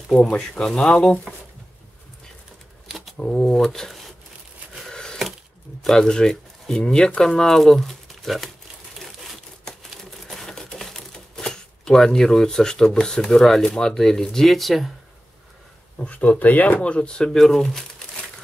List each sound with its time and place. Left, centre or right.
0.4 s speech: centre
1.3 s speech: right
3.2 s speech: centre
4.9 s a sound: centre
5.8 s speech: centre
9.7 s crumpling: centre
16.0 s speech: left; by 18.0 s centre